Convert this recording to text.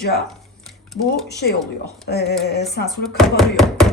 Bu şey oluyor. Sen sonra kabarıyor.